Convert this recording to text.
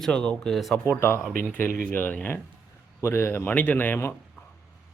சோகாவுக்கு சப்போர்ட்டா அப்படின்னு கேள்வி கேட்காதீங்க. ஒரு மனித நேயமாக.